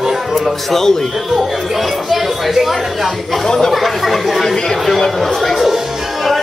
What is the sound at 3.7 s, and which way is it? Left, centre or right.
Speech, centre.